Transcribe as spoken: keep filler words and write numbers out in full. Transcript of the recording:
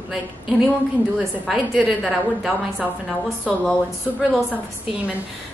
Like, anyone can do this. If I did it, that I would doubt myself, and I was so low and super low self-esteem and